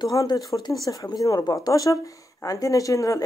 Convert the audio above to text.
214، صفحة 214. عندنا general.